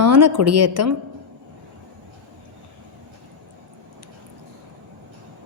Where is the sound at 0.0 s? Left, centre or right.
Right.